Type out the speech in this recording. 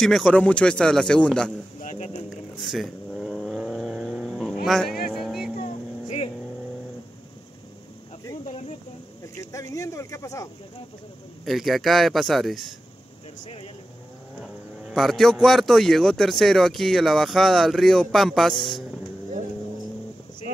Sí mejoró mucho esta, la segunda. Sí. Más... Sí. Apunta la meta. ¿El que está viniendo o el que ha pasado? El que acaba de pasar es. Partió cuarto y llegó tercero aquí a la bajada al río Pampas.